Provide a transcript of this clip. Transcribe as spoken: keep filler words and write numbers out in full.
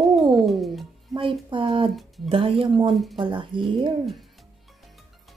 Oh, may pa-diamond pala here.